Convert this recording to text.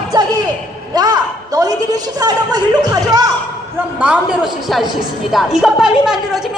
갑자기 야, 너희들이 수사하던 거 일로 가져와! 그럼 마음대로 수사할 수 있습니다. 이거 빨리 만들어지면.